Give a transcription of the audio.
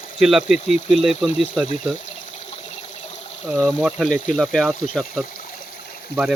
चिलाप्याची पिल्लं पण दिसतात इथं. मोठाल्या चिलाप्या असू शकतात. बऱ्या.